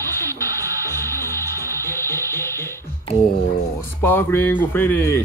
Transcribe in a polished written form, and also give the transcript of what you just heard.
おー、 sparkling finish。